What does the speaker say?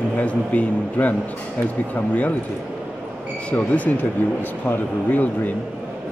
Hasn't been dreamt, has become reality. So this interview is part of a real dream.